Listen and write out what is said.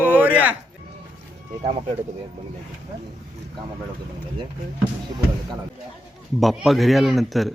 हे काम आपल्या डोकं बंगल्याचं काम आपल्या डोकं बंगल्याचं. बाप्पा घरी आल्यानंतर.